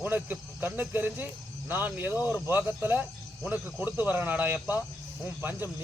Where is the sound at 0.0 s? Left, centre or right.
Right.